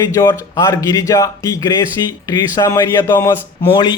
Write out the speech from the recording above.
George, R Girija, T Gracy, Treesa Maria Thomas, Molly.